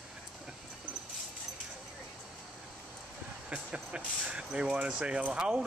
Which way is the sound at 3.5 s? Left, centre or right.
Right.